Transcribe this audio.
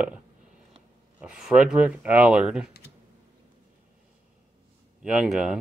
A Frederick Allard Young Gun.